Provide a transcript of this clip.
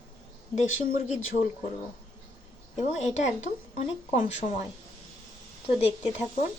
দেশি মুরগির ঝোল করব এবং এটা একদম অনেক কম সময়। তো দেখতে থাকুন।